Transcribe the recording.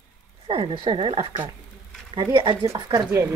سهلة سهلة، غير الأفكار هذه الأفكار ديالي.